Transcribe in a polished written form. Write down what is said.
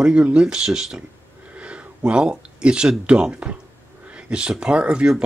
Of your lymph system? Well, it's a dump. It's the part of your